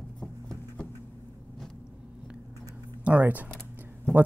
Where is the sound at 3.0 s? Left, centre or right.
Right.